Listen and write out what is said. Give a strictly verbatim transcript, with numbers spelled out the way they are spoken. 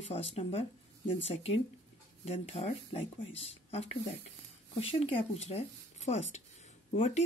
First number, then second, then third, likewise. After that question क्या पूछ रहा है? First, what is